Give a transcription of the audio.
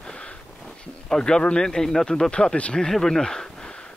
Our government ain't nothing but puppets, man. Everybody know.